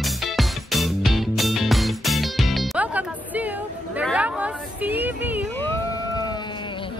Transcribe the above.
Welcome to the Ramos TV!